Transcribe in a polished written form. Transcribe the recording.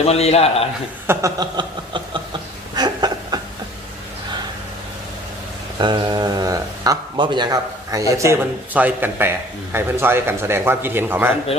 มาลีลาหลาย เอ้าบ่เป็นหยังครับ ให้ FC เพิ่นซอยกันแปล ให้เพิ่นซอยกันแสดงความคิดเห็นเข้ามา ไป